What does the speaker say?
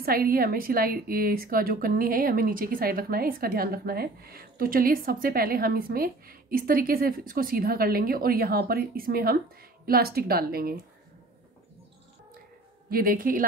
Side ये हमें सिलाई, ये इसका जो कन्नी है हमें नीचे की साइड रखना है, इसका ध्यान रखना है। तो चलिए सबसे पहले हम इसमें इस तरीके से इसको सीधा कर लेंगे और यहाँ पर इसमें हम इलास्टिक डाल लेंगे। ये देखिए।